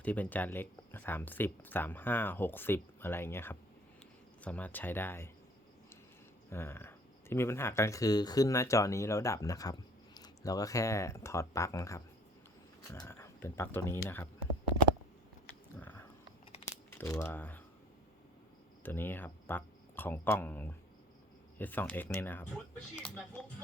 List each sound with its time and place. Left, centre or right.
0.0 s speech: centre
6.5 s speech: centre
15.8 s biting: centre
16.5 s a sound: left
16.9 s speech: centre
18.8 s speech: centre